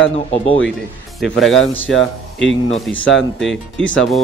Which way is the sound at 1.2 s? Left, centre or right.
Centre.